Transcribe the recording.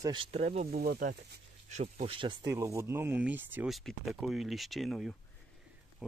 Це ж треба було так, щоб пощастило в одному місці, ось під такою ліщиною.